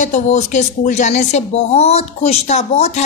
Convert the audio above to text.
तो वो उसके स्कूल जाने से बहुत खुश था, बहुत।